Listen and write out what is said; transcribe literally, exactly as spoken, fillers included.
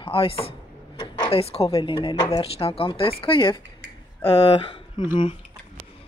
Այս տեսքով է լինելու վերջնական տեսքը եւ։